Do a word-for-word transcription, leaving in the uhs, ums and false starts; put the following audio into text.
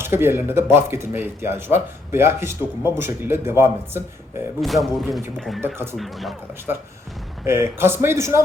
Başka bir yerlerine de buff getirmeye ihtiyacı var. Veya hiç dokunma, bu şekilde devam etsin. E, bu yüzden Wargaming'e bu konuda katılmıyorum arkadaşlar. E, kasmayı düşünen